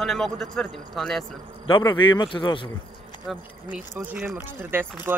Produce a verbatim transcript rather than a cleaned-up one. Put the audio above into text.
Ne mogu da tvrdim, to ne znam. Dobro, vi imate dozvolu. Mi tu živimo četrdeset godina.